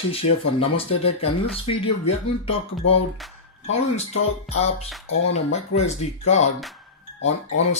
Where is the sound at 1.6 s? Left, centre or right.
Centre.